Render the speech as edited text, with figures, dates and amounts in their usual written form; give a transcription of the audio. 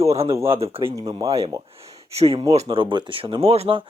Органи влади в країні ми маємо, що їм можна робити, що не можна.